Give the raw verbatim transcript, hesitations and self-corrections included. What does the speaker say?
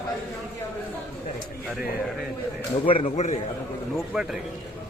ಅರೆ ಅರೆ ಅರೆ. ನುಗ್ಬೇಡ್ರಿ, ನುಗ್ಬೇಡ್ರಿ. ನೂಕ್ಬೇಡ್ರಿ.